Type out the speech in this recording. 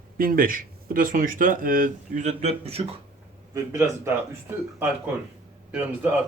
1005. Bu da sonuçta %4,5 ve biraz daha üstü alkol. Biramızda.